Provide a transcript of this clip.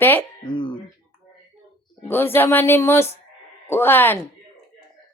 Pet? Gunsa man nimo kuan?